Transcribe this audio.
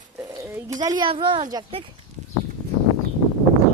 Güzel yavru alacaktık.